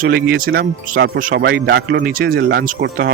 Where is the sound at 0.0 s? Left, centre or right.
Right.